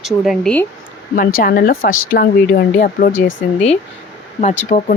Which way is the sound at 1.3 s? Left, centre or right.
Left.